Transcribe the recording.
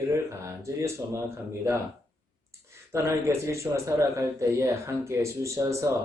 간절히 소망합니다. 또 하나님께서 일주일 살아갈 때에 함께 해주셔서.